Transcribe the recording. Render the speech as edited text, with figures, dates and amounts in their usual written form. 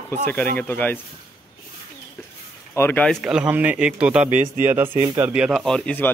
खुद से करेंगे। तो गाइस और गाइस कल हमने एक तोता बेच दिया था, सेल कर दिया था, और इस वाले।